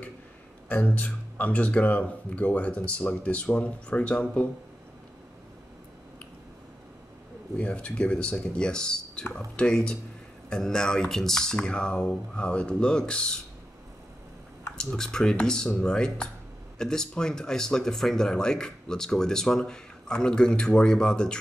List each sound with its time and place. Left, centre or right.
0.7 s speech: centre
7.5 s speech: centre
14.8 s speech: centre